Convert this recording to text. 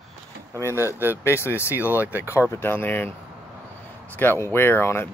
I mean, basically the seat looked like that carpet down there, and it's got wear on it.